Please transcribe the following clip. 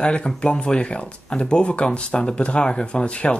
Eigenlijk een plan voor je geld. Aan de bovenkant staan de bedragen van het geld.